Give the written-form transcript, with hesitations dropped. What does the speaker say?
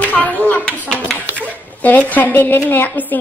Kendin yapmış olacaksın. Evet, kendi ellerinle yapmışsın.